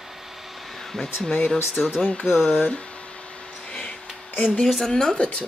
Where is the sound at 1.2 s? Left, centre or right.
Centre.